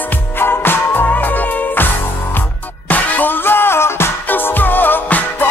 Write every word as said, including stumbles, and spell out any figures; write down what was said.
The love you struck.